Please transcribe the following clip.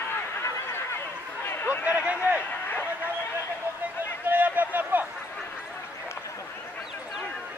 रोक के रखेंगे, रोकने की कोशिश करें यहाँ पे अपने आप को।